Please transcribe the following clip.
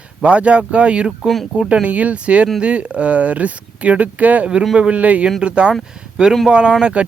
பாஜக இருக்கும் கூட்டணியில் சேர்ந்து ரிஸ்க் எடுக்க விரும்பவில்லை என்று தான் பெரும்பாலான.